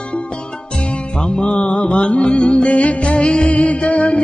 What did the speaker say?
පමාවන්නේ ඇයිද?